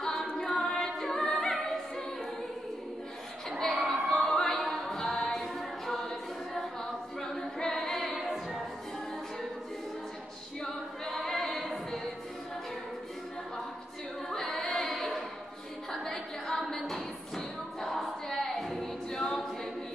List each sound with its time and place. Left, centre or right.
0.0 s a capella: centre
3.4 s a sound: centre
3.9 s music: centre
7.2 s a capella: centre
8.2 s choir: centre
10.6 s a capella: centre
14.3 s female singing: centre
15.9 s a sound: centre
17.8 s choir: centre
18.3 s a capella: centre